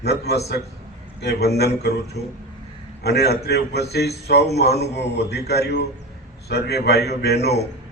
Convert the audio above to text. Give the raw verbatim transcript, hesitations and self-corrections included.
નતમસ્તક એ વંદન કરું છું અને અત્રે ઉપસ્થિત સૌ મહાનુભાવો, અધિકારીઓ, સર્વે ભાઈઓ બહેનો.